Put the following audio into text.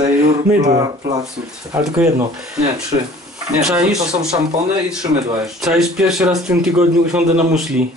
Mydło. Placut. Ale tylko jedno. Nie, trzy. Nie, to są szampony i trzy mydła jeszcze. Czaisz, pierwszy raz w tym tygodniu usiądę na muszli.